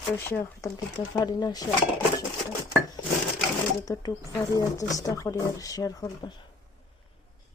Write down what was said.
Share করতাম, কিন্তু পারি না শেয়ার করতাম সবটা। যতটুকু পারি আর চেষ্টা করি আর শেয়ার করবার।